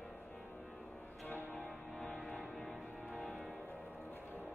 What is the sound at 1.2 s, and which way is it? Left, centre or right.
Music, left.